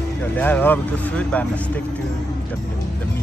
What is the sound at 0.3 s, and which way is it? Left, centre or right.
A man's voice, centre.